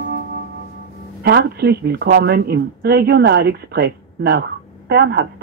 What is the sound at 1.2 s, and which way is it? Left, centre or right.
Speech, right.